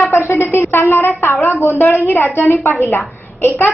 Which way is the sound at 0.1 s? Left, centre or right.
Left.